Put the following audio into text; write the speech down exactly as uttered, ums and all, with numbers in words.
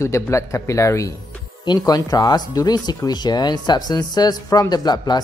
To the blood capillary. In contrast, during secretion, substances from the blood plasma